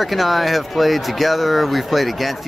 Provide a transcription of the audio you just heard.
Eric and I have played together. We've played against